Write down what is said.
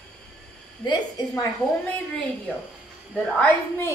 This is my homemade radio that I've made.